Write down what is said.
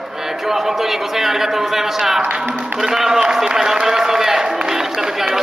今日は本当にご声援ありがとうございました。これからも精一杯頑張りますので、沖縄に来た時はよろしく。